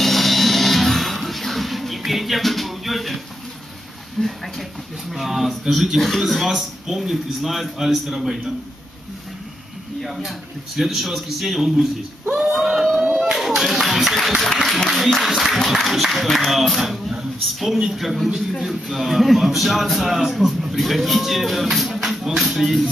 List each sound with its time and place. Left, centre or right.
0.0 s music: centre
4.2 s speech: centre
5.1 s speech: centre
10.0 s speech: centre
12.9 s a sound: centre
14.6 s speech: centre